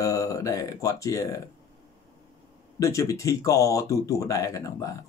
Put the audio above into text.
ដែលគាត់ជាដូចជាពិធីករទូទស្សន៍ដែរកណ្ដឹងបាទ។